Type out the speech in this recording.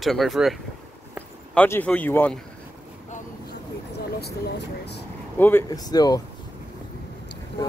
Turn 3. How do you feel you won? I'm happy because I lost the last race. Well, still.